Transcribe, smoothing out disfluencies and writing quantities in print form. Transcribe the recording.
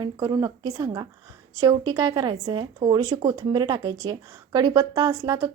करून नक्की सांगा. शेवटी काय करायचं आहे, थोडीशी कोथिंबीर टाकायची आहे. कढीपत्ता असला तर.